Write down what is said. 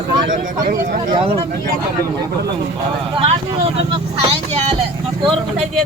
మాకు సాయం చేయాలి, మాకు కోరుకున్నది.